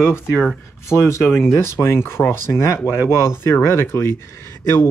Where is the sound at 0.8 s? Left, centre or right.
Left.